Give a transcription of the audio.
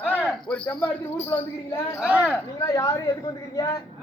ஒரு டெம்பா எடுத்துட்டு ஊருக்குள்ள வந்துக்கிறீங்களே, நீங்களா யாரு, எதுக்கு வந்துக்கிறீங்க?